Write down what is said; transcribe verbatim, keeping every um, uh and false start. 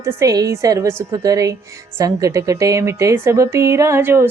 सेई सर्व सुख करे. संकट कटे मिटे सब पीरा, जो.